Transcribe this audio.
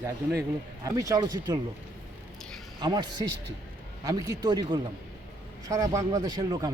যার জন্য এগুলো আমি চলচ্চিত্রের লোক, আমার সৃষ্টি, আমি কি তৈরি করলাম, সারা বাংলাদেশের লোক।